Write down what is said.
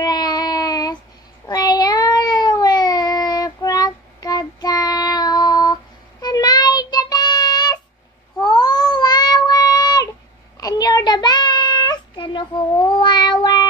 Where you're the crocodile, and I'm the best whole wide world, and you're the best in the whole wide world.